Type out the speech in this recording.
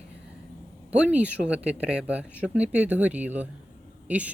Помішувати треба, щоб не підгоріло. І